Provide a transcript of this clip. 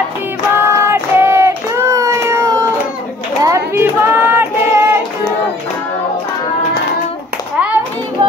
Happy birthday to you. Happy birthday to Happy.